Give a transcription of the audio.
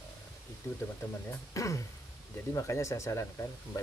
Itu teman-teman ya. Jadi makanya saya sarankan kembali.